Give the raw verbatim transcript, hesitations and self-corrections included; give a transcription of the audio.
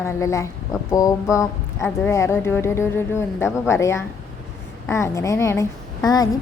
അല്ലേ? അപ്പോൾ പോകുമ്പോൾ അത് വേറെ ഒരു ഒരു ഒരു ഒരു എന്താ ഇപ്പോൾ പറയുക, ആ അങ്ങനെ തന്നെയാണ്. ആ ഇനി.